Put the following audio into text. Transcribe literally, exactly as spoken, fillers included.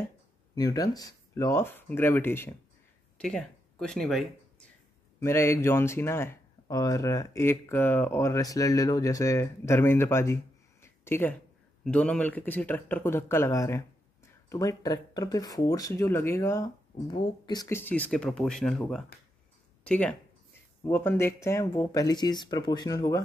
Newton's law of gravitation. ठीक है, कुछ नहीं भाई, मेरा एक जॉन सीना है और एक और रेसलर ले लो जैसे धर्मेंद्र पाजी। ठीक है, दोनों मिलकर किसी ट्रैक्टर को धक्का लगा रहे हैं, तो भाई ट्रैक्टर पे फोर्स जो लगेगा वो किस किस चीज़ के प्रोपोर्शनल होगा। ठीक है, वो अपन देखते हैं। वो पहली चीज़ प्रोपोर्शनल होगा।